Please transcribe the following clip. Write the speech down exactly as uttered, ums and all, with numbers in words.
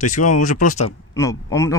То есть он уже просто, ну, он,